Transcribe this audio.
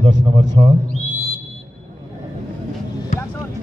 Jersey number 6।